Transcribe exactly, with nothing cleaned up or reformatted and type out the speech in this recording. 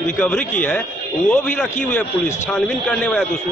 Recovery की है वो भी रखी हुई है पुलिस, छानबीन करने वाला तो उसमें।